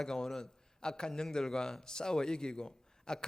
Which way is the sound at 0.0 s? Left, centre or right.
Centre.